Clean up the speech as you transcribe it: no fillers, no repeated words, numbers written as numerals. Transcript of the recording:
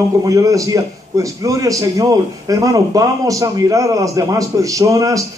Como yo le decía, pues gloria al Señor. Hermano, vamos a mirar a las demás personas.